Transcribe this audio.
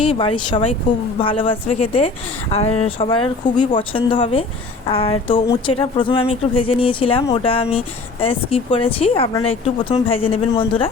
বাড়ির সবাই খুব ভালোবাসবে খেতে, আর সবার খুবই পছন্দ হবে। আর তো উচ্ছেটা প্রথমে আমি একটু ভেজে নিয়েছিলাম, ওটা আমি স্কিপ করেছি, আপনারা একটু প্রথমে ভেজে নেবেন বন্ধুরা।